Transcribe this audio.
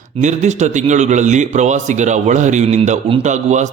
ನಿರ್ದಿಷ್ಟ ತಿಂಗಳುಗಳಲ್ಲಿ ಪ್ರವಾಸಿಗರ ಒಳಹರಿವಿನಿಂದ ಉಂಟಾಗುವ.